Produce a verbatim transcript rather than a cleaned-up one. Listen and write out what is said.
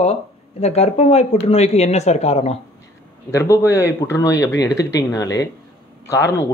இந்த கர்ப்பவாய் புற்றுநோய்க்கு என்ன சார் காரணம்? கர்ப்பப்பை புற்றுநோய் அப்படின்னு எடுத்துக்கிட்டிங்கனாலே காரணம்.